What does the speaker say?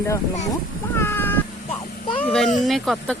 వాళ్ళము. ఇవన్నీ కొత్త.